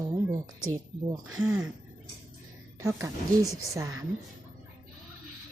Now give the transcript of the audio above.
2 บวก 7 บวก 5 เท่ากับ 23